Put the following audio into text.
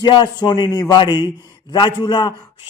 સોનીની Wadi, Rajula.